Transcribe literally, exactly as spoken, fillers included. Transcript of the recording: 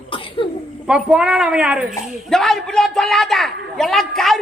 இப்ப போனான் அவன் யாரு? இந்த மாதிரி இப்படிலாம் சொல்லாத, எல்லாம் காரி.